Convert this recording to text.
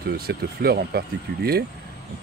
Cette fleur en particulier.